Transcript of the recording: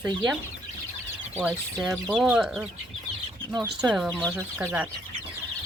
Є. Ось, бо, ну, що я вам можу сказати?